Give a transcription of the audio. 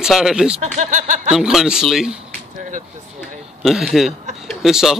Tired of this. I'm going to sleep. Tired of this life. It's all.